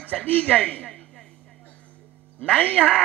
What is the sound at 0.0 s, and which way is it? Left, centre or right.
Speech, left.